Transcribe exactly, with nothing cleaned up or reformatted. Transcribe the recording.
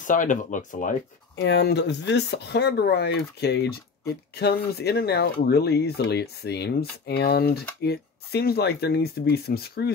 Side of it looks like. And this hard drive cage, it comes in and out really easily, it seems, and it seems like there needs to be some screws.